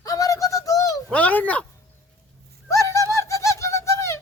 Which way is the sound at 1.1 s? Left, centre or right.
Centre.